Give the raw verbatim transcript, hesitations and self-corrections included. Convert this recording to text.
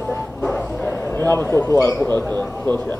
因为他们做出来不合格，收起来。